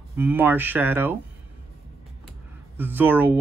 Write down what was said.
Marshadow, Zoroark.